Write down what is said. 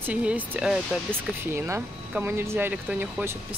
Есть это без кофеина, кому нельзя или кто не хочет.